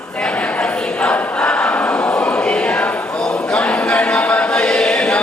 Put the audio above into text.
ఓం గం గణపతయే.